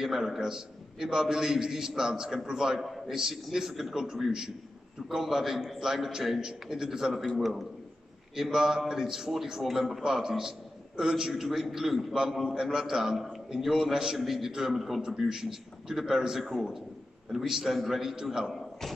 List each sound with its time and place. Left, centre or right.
0.0 s a man's voice: centre
15.0 s a man's voice: centre